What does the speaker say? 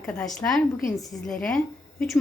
Arkadaşlar, bugün sizlere 3